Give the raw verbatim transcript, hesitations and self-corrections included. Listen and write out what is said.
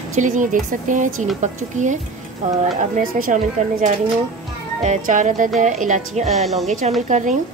चलिए जी, ये देख सकते हैं चीनी पक चुकी है और अब मैं इसमें शामिल करने जा रही हूँ चार अदद इलायची लौंगे शामिल कर रही हूँ।